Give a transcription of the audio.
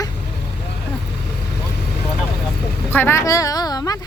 ข่อยว่าเออเออมา